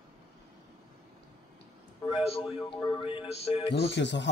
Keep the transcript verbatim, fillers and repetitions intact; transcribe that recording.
이렇게 해서.